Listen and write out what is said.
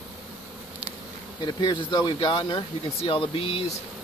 It appears as though we've gotten her. You can see all the bees.